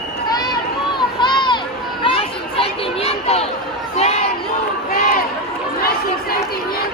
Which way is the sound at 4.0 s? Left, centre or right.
Left.